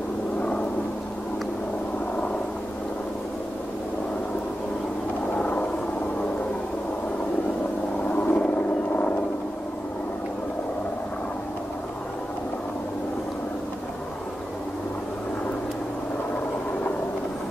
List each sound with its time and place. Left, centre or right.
5.4 s vehicle: left
8.1 s vehicle: left